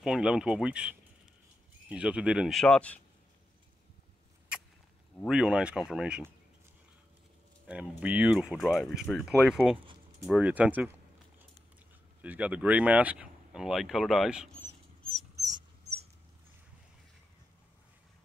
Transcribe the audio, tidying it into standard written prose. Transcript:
Point, 11, 12 weeks. He's up to date on his shots. Real nice conformation. And beautiful drive. He's very playful, very attentive. So he's got the gray mask and light colored eyes.